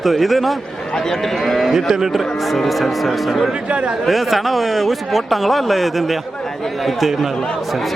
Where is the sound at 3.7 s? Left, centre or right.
Right.